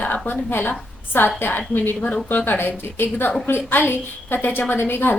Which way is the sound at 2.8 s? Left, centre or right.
Left.